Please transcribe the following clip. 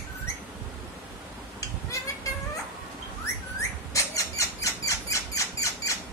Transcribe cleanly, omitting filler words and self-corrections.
(no speech)